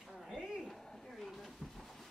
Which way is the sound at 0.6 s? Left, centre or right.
Centre.